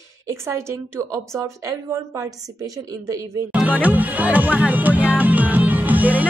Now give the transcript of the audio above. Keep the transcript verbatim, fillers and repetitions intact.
Exciting to observe everyone participation in the event. गऱ्यौँ र उहाँहरूको यहाँ धेरै।